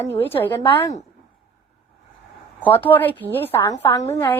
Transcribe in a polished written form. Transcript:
อยู่เฉยๆกันบ้าง ขอโทษให้ผีให้สางฟังหรือไง